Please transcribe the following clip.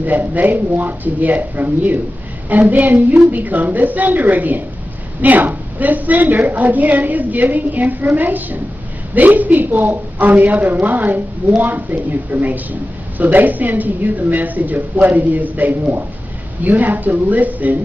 That they want to get from you. And then you become the sender again. Now, this sender, again, is giving information. These people on the other line want the information. So they send to you the message of what it is they want. You have to listen.